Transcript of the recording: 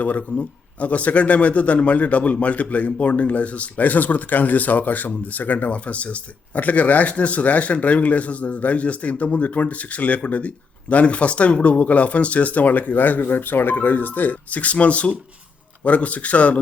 వరకును. ఒక second time అయితే దాన్ని మళ్ళీ double multiply impounding licence కూడా క్యాన్సిల్ చేసే అవకాశం ఉంది second time offence చేస్తే. అట్లాగే rash and driving licence drive చేస్తే ఇంతకుముందు ఎటువంటి శిక్ష లేకుండేది. దానికి ఫస్ట్ టైం ఇప్పుడు ఒకవేళ అఫెన్స్ చేస్తే వాళ్ళకి, ర్యాష్ డ్రైవ్ వాళ్ళకి డ్రైవ్ చేస్తే 6 months వరకు శిక్ష.